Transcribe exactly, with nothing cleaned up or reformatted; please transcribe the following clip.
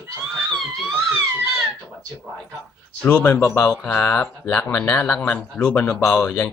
สำคัญก็คือที่อำเภอเชียงของจังหวัดเชียงรายครับ รูปมันเบาๆครับ รักมันนะรักมันรูปมันเบาๆยัง